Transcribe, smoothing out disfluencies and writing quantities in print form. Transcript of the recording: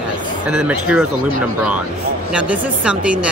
And then the material is aluminum bronze. Now this is something that